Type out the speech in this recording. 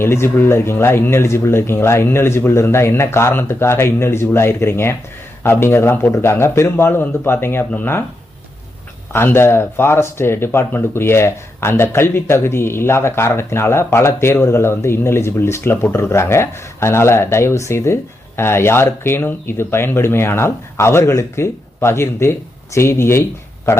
எலிஜிபிளில் இருக்கீங்களா, இன்எலிஜிபிள் இருக்கீங்களா, இன்எலிஜிபிள் இருந்தால் என்ன காரணத்துக்காக இன்எலிஜிபிள் ஆகிருக்கிறீங்க அப்படிங்கிறதெல்லாம் போட்டிருக்காங்க. பெரும்பாலும் வந்து பார்த்தீங்க அப்படின்னா அந்த ஃபாரஸ்ட் டிபார்ட்மெண்ட்டுக்குரிய அந்த கல்வி தகுதி இல்லாத காரணத்தினால பல தேர்வர்களை வந்து இன்எலிஜிபிள் லிஸ்ட்டில் போட்டிருக்கிறாங்க. அதனால் தயவு செய்து யாருக்கேனும் இது பயன்படுமேயானால் அவர்களுக்கு பகிர்ந்து செய்தியை.